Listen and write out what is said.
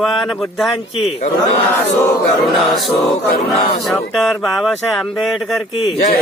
भगवान बुद्धांची, करुणा असो, करुणा असो, करुणा असो. डॉक्टर बाबासाहेब आंबेडकर की. जय.